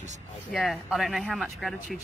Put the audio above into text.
Yeah, I don't know how much gratitude.